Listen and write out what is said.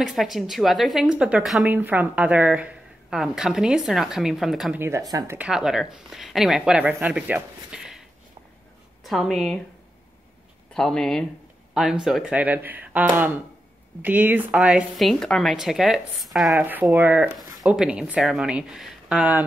Expecting two other things, but they're coming from other companies. They're not coming from the company that sent the cat litter. Anyway, whatever, not a big deal. Tell me, I'm so excited. These, I think, are my tickets for opening ceremony.